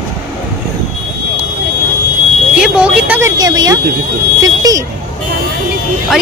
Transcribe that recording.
ये वो कितना करके है भैया? 50। और।